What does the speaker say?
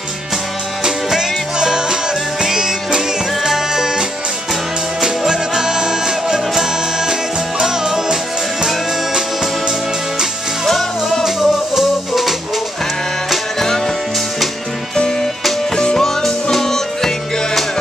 Breaks my heart and leaves me sad. What am I supposed to do? Oh, oh, oh, oh, oh, oh, Anna. Just one more thing, girl.